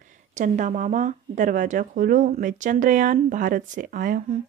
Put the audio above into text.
चंदा मामा दरवाज़ा खोलो, मैं चंद्रयान भारत से आया हूँ।